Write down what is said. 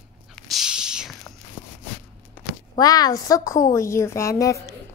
Wow, so cool, you Venice.